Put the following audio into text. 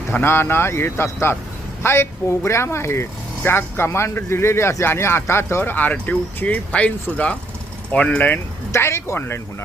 धनाना येत असतात. हा एक प्रोग्रॅम आहे, त्या कमांड दिलेली असते. आणि आता तर RTOची फाईनसुद्धा online, direct online होणार.